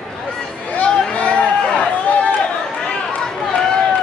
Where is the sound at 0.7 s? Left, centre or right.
Left.